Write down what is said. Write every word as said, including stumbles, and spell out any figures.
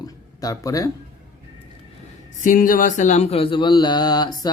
তারপরে সিন জবর সালাম খরচ লা।